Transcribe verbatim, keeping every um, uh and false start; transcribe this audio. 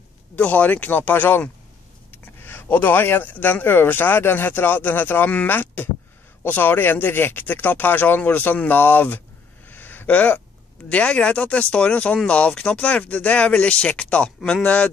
Du har en knapp her sånn. Og du har en, den øverste her, den heter da, den heter da Map. Og så har du en direkte knapp her sånn, hvor det står Nav. Eh, det er greit at det står en sånn Nav-knapp der, det, det er veldig kjekt da. Men eh,